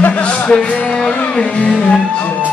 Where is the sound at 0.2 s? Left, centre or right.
Left.